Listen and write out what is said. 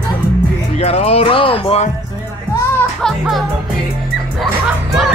You gotta hold on, boy.